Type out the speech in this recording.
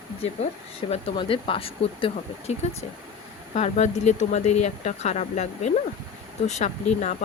যেবার সেবার তোমাদের পাশ করতে হবে, ঠিক আছে? বারবার দিলে তোমাদেরই একটা খারাপ লাগবে না? তো সাপ্লি না।